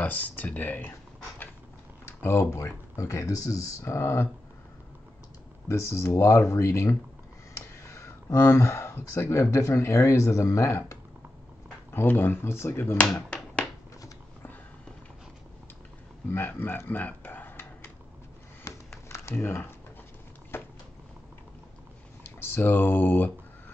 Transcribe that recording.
Us today. Oh boy. Okay, this is a lot of reading. Looks like we have different areas of the map. Hold on, let's look at the map. Map, map, map. Yeah. So